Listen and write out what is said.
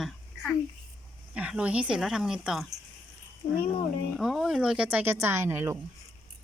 ค่ะ อ่ะโรยให้เสร็จแล้วทำไงต่อ ไม่หมดเลย โอ้ยโรยกระจายกระจายหน่อยลูก